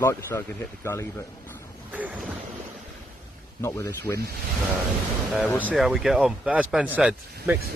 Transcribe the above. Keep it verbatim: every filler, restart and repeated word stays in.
Like to say I could hit the gully, but not with this wind. Uh, we'll see how we get on. But as Ben yeah. said, mixed.